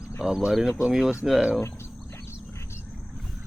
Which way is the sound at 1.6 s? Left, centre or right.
Left.